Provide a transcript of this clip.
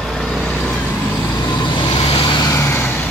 (no speech)